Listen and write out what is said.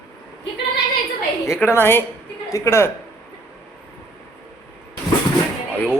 इकडं नाही जायचं बाई. इकडं नाही, तिकडं. अयो.